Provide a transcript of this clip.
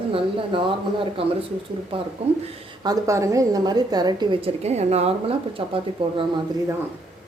நல்லா நார்மலாக இருக்க மாதிரி சுறுசுறுப்பாக இருக்கும். அது பாருங்கள், இந்த மாதிரி திரட்டி வச்சுருக்கேன். நார்மலாக இப்போ சப்பாத்தி போடுற மாதிரி தான்.